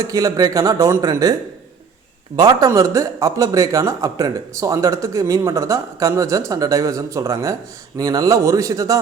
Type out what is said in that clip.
கீழே பிரேக் ஆனால் down trend, பாட்டம்லேருந்து அப்பில் பிரேக் ஆனால் அப் ட்ரெண்டு. ஸோ அந்த இடத்துக்கு மீன் பண்ணுறது தான் convergence and divergence சொல்கிறாங்க. நீங்கள் நல்லா ஒரு விஷயத்தை தான்.